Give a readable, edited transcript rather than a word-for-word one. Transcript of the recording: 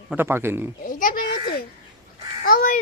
ওটা পাকেনি। এইটা পেরেছে। ও।